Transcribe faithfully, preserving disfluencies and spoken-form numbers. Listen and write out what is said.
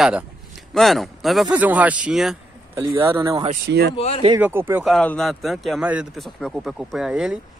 Mano, nós vamos fazer um rachinha, tá ligado, né? Um rachinha. Vambora. Quem viu acompanha o canal do Natan, que é a maioria do pessoal que me acompanha, acompanha ele.